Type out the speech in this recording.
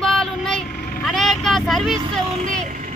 ఉన్నాయి, అనేక సర్వీస్ ఉంది.